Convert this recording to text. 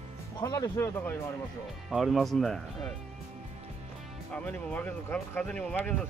かなり背が高いのありますよ。ありますね。はい。雨にも負けず、風にも負けず。